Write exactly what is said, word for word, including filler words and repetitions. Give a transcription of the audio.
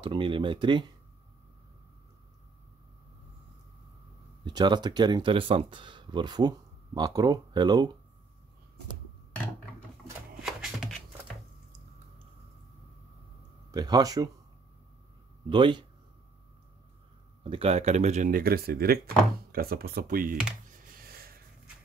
milimetri. Deci arată chiar interesant vârful. Macro, hello. P H-ul doi, adică aia care merge în negrese direct, ca să poți să pui.